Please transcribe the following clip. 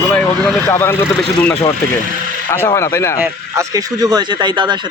এই হবিগঞ্জের চা বাগানগুলো তো বেশি দূর না শহর থেকে, আসা হয় না, তাই না? হ্যাঁ, আজকে সুযোগ হয়েছে তাই দাদার সাথে।